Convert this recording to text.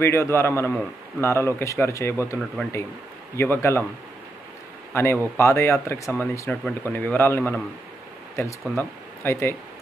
Video ద్వారా మనము నారా లోకేష్ గారు చేయబోతున్నటువంటి యువగళం అనే ఓ పాదయాత్రకు సంబంధించినటువంటి కొన్ని వివరాలని మనం తెలుసుకుందాం. అయితే